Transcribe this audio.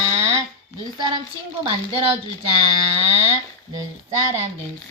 눈사람 친구 만들어주자. 눈사람, 눈사람.